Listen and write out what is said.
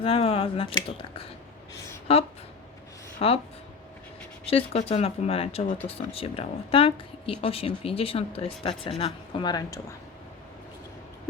Zaznaczę to tak. Hop, hop. Wszystko, co na pomarańczowo, to stąd się brało. Tak. I 8,50 to jest ta cena pomarańczowa.